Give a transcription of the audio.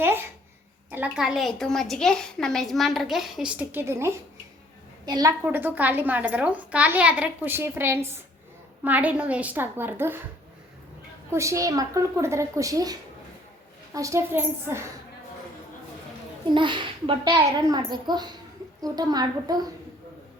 ಎಲ್ಲ ಖಾಲಿ ಆಯಿತು ಮಜ್ಜಿಗೆ. ನಮ್ಮ ಯಜಮಾನ್ರಿಗೆ ಇಷ್ಟು ಇಕ್ಕಿದ್ದೀನಿ. ಎಲ್ಲ ಕುಡಿದು ಖಾಲಿ ಮಾಡಿದ್ರು. ಖಾಲಿ ಆದರೆ ಖುಷಿ ಫ್ರೆಂಡ್ಸ್, ಮಾಡಿನೂ ವೇಸ್ಟ್ ಆಗಬಾರ್ದು. ಖುಷಿ, ಮಕ್ಕಳು ಕುಡಿದ್ರೆ ಖುಷಿ ಅಷ್ಟೇ ಫ್ರೆಂಡ್ಸ್. ಇನ್ನು ಬಟ್ಟೆ ಐರನ್ ಮಾಡಬೇಕು. ಊಟ ಮಾಡಿಬಿಟ್ಟು.